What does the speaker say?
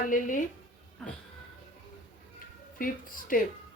आलेली fifth step.